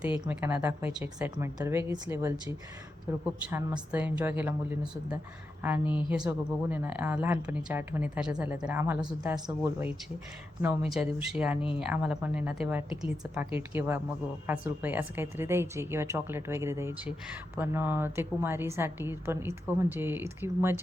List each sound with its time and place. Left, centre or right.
0.3 s a woman's voice: centre